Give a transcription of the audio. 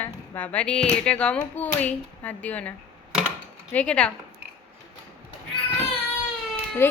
বাবারে, এটা গমপুই, হাত দিও না, রেখে দাও।